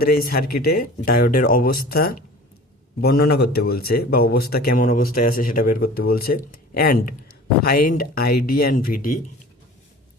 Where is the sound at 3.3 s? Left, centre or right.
Left.